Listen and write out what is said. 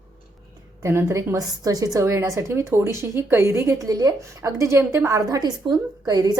त्यानंतर एक मस्त अशी चव येण्यासाठी मी थोडीशी ही कैरी घेतलेली आहे. अगदी जेमतेम अर्धा टीस्पून कैरीचा.